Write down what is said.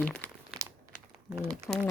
นี่ข้าง